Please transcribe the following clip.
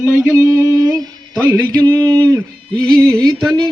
తల్లియున్ ఈతని.